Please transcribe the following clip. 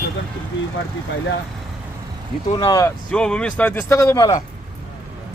गगनचुंबी इमारती पाहिल्या. इथून शिवभूमी स्थळ दिसतं का तुम्हाला?